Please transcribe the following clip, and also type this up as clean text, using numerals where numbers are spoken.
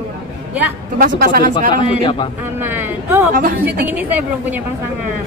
Ya. Termasuk pasangan sekarang mungkin. Apa? Aman. Oh, syuting ini saya belum punya pasangan.